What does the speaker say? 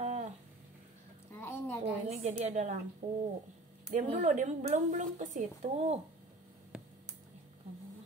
Nyalain ya guys. Oh, ini jadi ada lampu. Diam dulu, diam, belum ke situ.